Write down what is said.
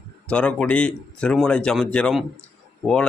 Thorakudi, Thirumalai Samudram,